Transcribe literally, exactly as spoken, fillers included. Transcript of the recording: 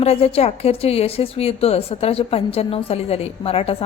साम्राज्याचे अखेरचे यशस्वी युद्ध सतराशे पंच्याण्णव साली झाले. मराठा.